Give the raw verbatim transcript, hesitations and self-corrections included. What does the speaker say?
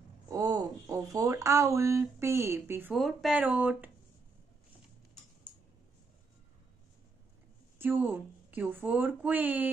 O, O for owl. P, P for parrot. Q, Q for queen.